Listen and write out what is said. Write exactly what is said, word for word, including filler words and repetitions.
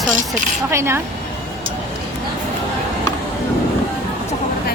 Sunset. Okay na?